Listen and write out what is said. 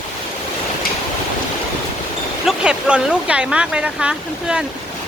ลูกเห็บหล่นลูกใหญ่มากเลยนะคะเพื่อนๆ